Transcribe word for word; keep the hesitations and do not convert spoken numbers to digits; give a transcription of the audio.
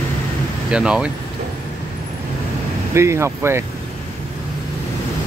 Chợ nổi. Đi học về.